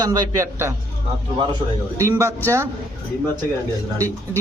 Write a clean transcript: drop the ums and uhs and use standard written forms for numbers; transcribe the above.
ভাই পেয়ারটা? মাত্র 1200 টাকা ভাই। ডিম বাচ্চা? ডিম বাচ্চা গ্যারান্টি আছে।